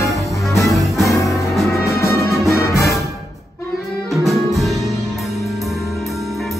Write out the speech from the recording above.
(no speech)